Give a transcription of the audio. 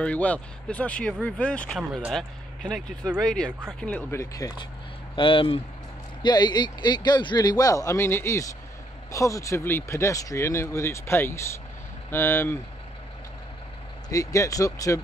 Very well. There's actually a reverse camera there connected to the radio, cracking little bit of kit. Yeah, it goes really well. I mean, it is positively pedestrian with its pace. It gets up to